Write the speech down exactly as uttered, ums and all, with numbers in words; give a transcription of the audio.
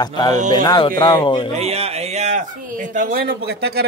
Hasta el venado trajo. Ella, ella sí, está bueno porque está cargando.